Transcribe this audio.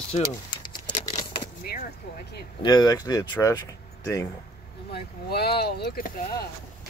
Too. Miracle, I can't. Yeah, it's actually a trash thing. I'm like, wow, look at that.